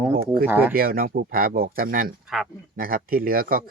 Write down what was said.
อง 6คือตัวเดียวน้องภูผาบอกจำนั่น ครับ นะครับ ที่เหลือก็